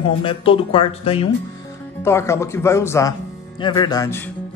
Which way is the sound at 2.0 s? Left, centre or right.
Centre.